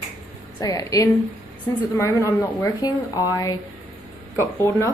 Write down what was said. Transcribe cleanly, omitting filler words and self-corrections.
So yeah, since at the moment I'm not working, I got bored enough.